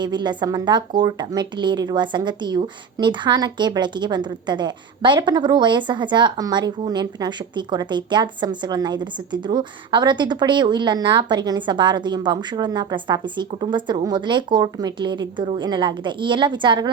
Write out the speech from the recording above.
Will ಸಂಬಂಧ court ಮೆಟ್ಟಿಲೇರಿರುವ ಸಂಗತಿಯು ನಿಧಾನಕ್ಕೆ ಬೆಳಕಿಗೆ ಬಂದಿರುತ್ತದೆ. ಭೈರಪ್ಪನವರು ವಯೋಸಹಜ ಮರೆವು, ನೆನಪಿನ ಶಕ್ತಿ ಕೊರತೆ ಇತ್ಯಾದಿ ಸಮಸ್ಯೆಗಳನ್ನು ಎದುರಿಸುತ್ತಿದ್ದರು. ಅವರ ತಿದ್ದುಪಡಿ ವಿಲ್ಲನ್ನು ಪರಿಗಣಿಸಬಾರದು ಎಂಬ ಅಂಶಗಳನ್ನು ಪ್ರಸ್ತಾಪಿಸಿ ಕುಟುಂಬಸ್ಥರು ಮೊದಲೇ ಕೋರ್ಟ್ ಮೆಟ್ಟಿಲೇರಿದ್ದರು ಎನ್ನಲಾಗಿದೆ. ಈ ಎಲ್ಲ ವಿಚಾರಗಳನ್ನು.